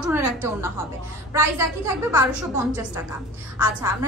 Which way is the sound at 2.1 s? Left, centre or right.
Centre.